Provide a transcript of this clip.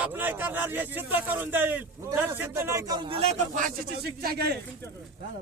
नाही करणार हे सिद्ध करून देईल. जर सिद्ध नाही करून दिलं तर फाशीची शिक्षा घेईल.